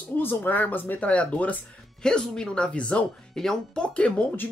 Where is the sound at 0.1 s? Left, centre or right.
Left.